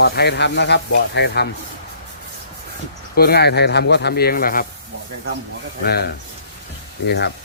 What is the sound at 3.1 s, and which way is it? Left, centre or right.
Speech, left.